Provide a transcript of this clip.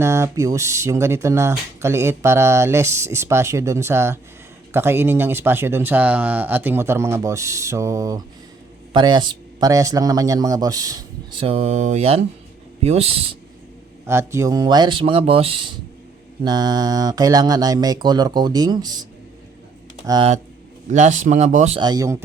Na fuse, yung ganito na kaliit para less espasyo doon sa kakainin niyang espasyo doon sa ating motor, mga boss. So parehas parehas lang naman yan, mga boss. So yan, fuse at yung wires, mga boss, na kailangan ay may color codings. At last, mga boss, ay yung